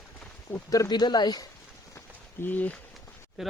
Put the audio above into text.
उत्तर दिलेलं आहे की तर.